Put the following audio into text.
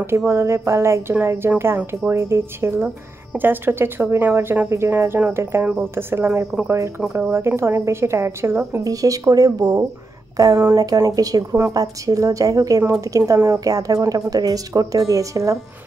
আংটি বদলের পালা, একজন আরেকজনকে আংটি পরিয়ে দিচ্ছিল। জাস্ট হচ্ছে ছবি নেওয়ার জন্য, ভিডিও নেওয়ার জন্য ওদেরকে আমি বলতেছিলাম এরকম করে এরকম করে। ওরা কিন্তু অনেক বেশি টায়ার্ড ছিল, বিশেষ করে বউ, কারণ ওনাকে অনেক বেশি ঘুম পাচ্ছিল। যাই হোক, এর মধ্যে কিন্তু আমি ওকে আধা ঘন্টার মতো রেস্ট করতেও দিয়েছিলাম।